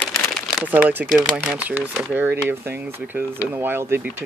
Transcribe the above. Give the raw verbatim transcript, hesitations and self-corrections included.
Plus I like to give my hamsters a variety of things because in the wild they'd be picking